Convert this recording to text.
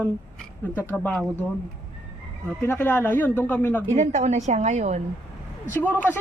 Nagtatrabaho doon. Pinakilala yun, doon kami nag Ilan taon na siya ngayon? Siguro kasi.